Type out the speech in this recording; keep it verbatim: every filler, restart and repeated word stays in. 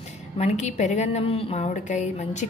మనకి పెరుగన్నం మామిడికాయ మంచి.